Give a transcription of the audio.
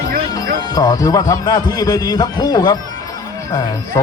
ก็ถือว่าทำหน้าที่ได้ดีทั้งคู่ครับ ส